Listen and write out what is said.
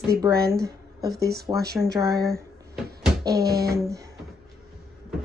The brand of this washer and dryer, and